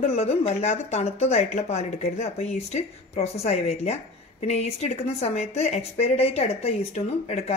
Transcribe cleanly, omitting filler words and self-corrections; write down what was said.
ചൂടുള്ളതും വല്ലാതെ തണുത്തതായിട്ടുള്ള പാലെടുക്കരുത്, അപ്പോൾ ഈസ്റ്റ് പ്രോസസ്സായി വരില്ല. പിന്നെ ഈസ്റ്റ് എടുക്കുന്ന സമയത്ത് എക്സ്പയറി ഡേറ്റ് അടുത്ത ഈസ്റ്റൊന്നും എടുക്കാതെ.